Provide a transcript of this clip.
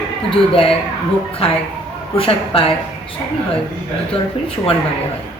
পুজো দেয়, ভোগ খায়, প্রসাদ পায়, সবই হয়, দুতরফেরই সমানভাবে হয়।